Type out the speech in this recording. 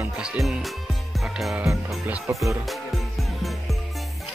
18 in ada 12 box lur.